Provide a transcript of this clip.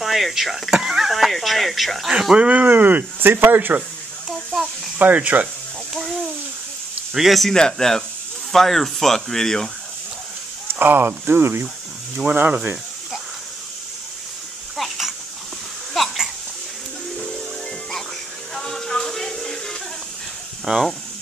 Fire truck. Fire truck. Wait, wait, wait, wait, wait. Say fire truck. Fire truck. Have you guys seen that fire fuck video? Oh, dude, you went out of it. Oh.